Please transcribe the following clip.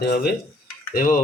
হবে। এবং।